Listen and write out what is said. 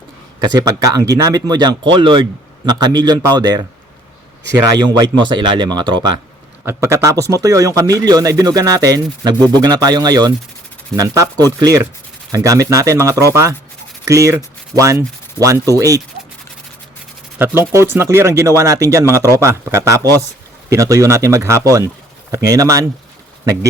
Kasi pagka ang ginamit mo dyan colored na chameleon powder, sira yung white mo sa ilalim, mga tropa. At pagkatapos mo tuyo yung chameleon na ibinuga natin, nagbubuga na tayo ngayon ng top coat clear. Ang gamit natin, mga tropa, clear 1128. Tatlong coats na clear ang ginawa natin dyan, mga tropa. Pagkatapos, pinatuyo natin maghapon. At ngayon naman,